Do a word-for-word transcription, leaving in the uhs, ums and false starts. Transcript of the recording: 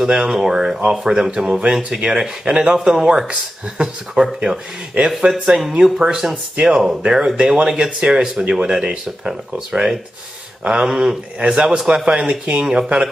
Them or offer them to move in together, and it often works. Scorpio, if it's a new person still, they they want to get serious with you with that Ace of Pentacles, right? Um, as I was clarifying the King of Pentacles,